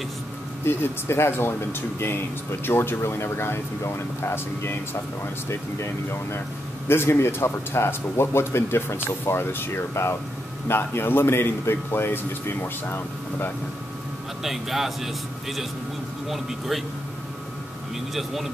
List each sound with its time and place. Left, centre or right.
0.7 s a man's voice: left
14.4 s speech: centre
16.3 s speech: centre
18.1 s speech: centre